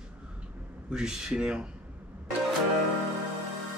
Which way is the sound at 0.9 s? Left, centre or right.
Centre.